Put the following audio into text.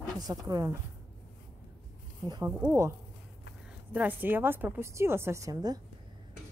Сейчас откроем их. О! Здрасте, я вас пропустила совсем, да?